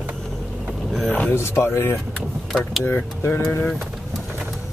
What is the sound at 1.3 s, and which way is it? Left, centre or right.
Speech, left.